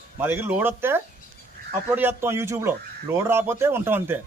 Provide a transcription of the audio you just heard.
మా దగ్గర లోడ్ వస్తే అప్లోడ్ చేస్తాం యూట్యూబ్లో, లోడ్ రాకపోతే ఉంటాం అంతే.